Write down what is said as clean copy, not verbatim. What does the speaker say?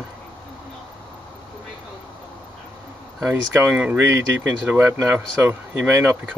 Now he's going really deep into the web now, so he may not be coming.